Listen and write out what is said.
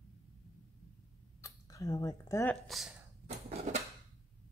Kind of like that.